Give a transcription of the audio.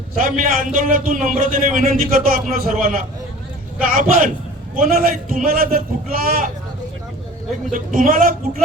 साहेब, मी आंदोलनातून नम्रतेने विनंती करतो आपणा सर्वांना का आपण कोणालाही, तुम्हाला जर कुठला, एक मिनिट, तुम्हाला कुठला